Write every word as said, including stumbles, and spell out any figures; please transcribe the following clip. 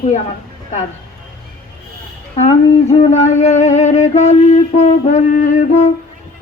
আমার কাজ। আমি জুলাইয়ের গল্প বলবো।